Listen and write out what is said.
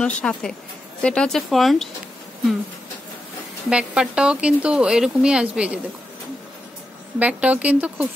সাথে। তো এটা হচ্ছে ফ্রন্ট, ব্যাক পার্টটাও কিন্তু এরকমই আসবে। এই যে দেখুন, ব্যাকটাও কিন্তু খুব।